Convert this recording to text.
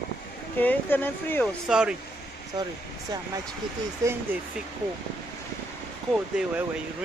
Okay, tiene frío. Sorry. Sorry. See, my chiquiti is saying they feel cold. Cold dey well well. You.